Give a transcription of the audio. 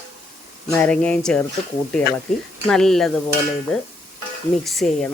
നാരങ്ങയും ചേർത്ത് കൂട്ടി ഇളക്കി നല്ലതുപോലെ ഇത് മിക്സ് ചെയ്യണം.